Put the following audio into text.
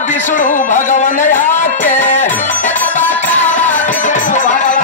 विष्णु भगवान आके।